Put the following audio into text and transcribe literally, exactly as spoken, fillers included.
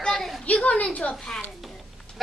You're going into a pattern.